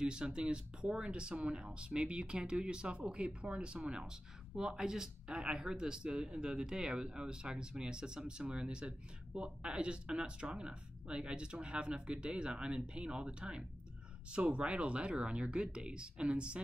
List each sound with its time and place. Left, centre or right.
0.0 s speech: centre